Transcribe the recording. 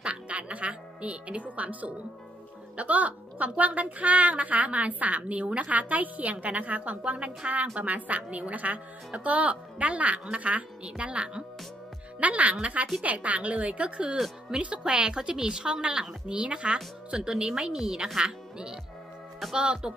ต่างกันนะคะ นี่อันนี้คือความสูง แล้วก็ความกว้างด้านข้างนะคะประมาณ3นิ้วนะคะ ใกล้เคียงกันนะคะ ความกว้างด้านข้างประมาณ3นิ้วนะคะ แล้วก็ด้านหลังนะคะนี่ด้านหลังนะคะที่แตกต่างเลยก็คือ Mini Square เขาจะมีช่องด้านหลังแบบนี้นะคะ ส่วนตัวนี้ไม่มีนะคะนี่ แล้วก็ตัว